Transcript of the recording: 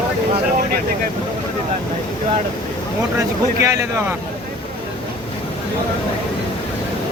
मोटराची खोकी आल्यात बघा.